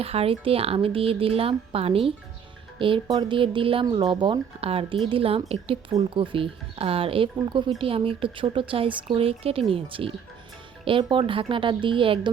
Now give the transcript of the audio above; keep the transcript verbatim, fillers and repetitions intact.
হাঁড়িতে আমি দিয়ে দিলাম পানি, এরপর দিয়ে দিলাম লবণ, আর দিয়ে দিলাম একটি ফুলকপি। আর এই ফুলকপিটি আমি একটু ছোট সাইজ করে কেটে নিয়েছি। এরপর ঢাকনাটা দিয়ে একদম।